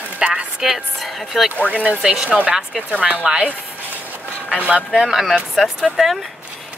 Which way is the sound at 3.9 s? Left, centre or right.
Right.